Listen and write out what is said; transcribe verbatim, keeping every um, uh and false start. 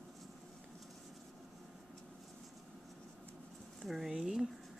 Three.